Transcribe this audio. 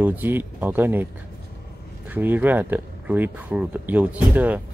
有机 organic Red Grapefruit，有机的。